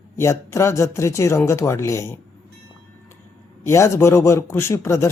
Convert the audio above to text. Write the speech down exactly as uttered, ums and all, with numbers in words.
यात्रा जत्रेची रंगत वाढली आहे. याचबरोबर कृषी प्रदर्शन.